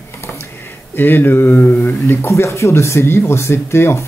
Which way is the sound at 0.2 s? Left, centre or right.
Left.